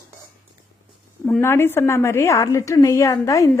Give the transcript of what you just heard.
முன்னாடி சொன்ன மாதிரி 1/2 லிட்டர் நெய்யாக இருந்தால் இந்த